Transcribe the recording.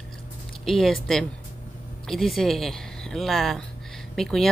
Y dice mi cuñada.